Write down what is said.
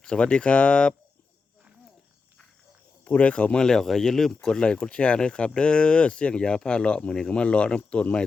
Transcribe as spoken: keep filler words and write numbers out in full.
สวัสดีครับ ผู้ใดเข้ามาแล้วก็อย่าลืมกดไลค์กดแชร์ด้วยครับ เด้อเสี่ยงยาผ้าเลาะมื้อนี้ก็มาเลาะน้ำต้นไม้。